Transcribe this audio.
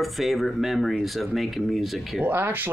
Favorite memories of making music here? Well, actually,